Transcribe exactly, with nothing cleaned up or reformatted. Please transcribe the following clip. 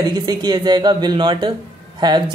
तरीके से किया जाएगा, will not have.